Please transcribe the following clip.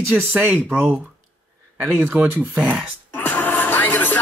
Just say, bro? I think it's going too fast.